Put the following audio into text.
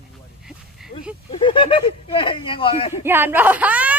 เฮ้ยยังวะ ยานบ่